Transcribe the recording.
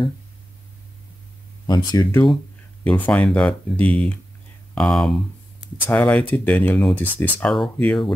Once you do, you'll find that the it's highlighted. Then you'll notice this arrow here with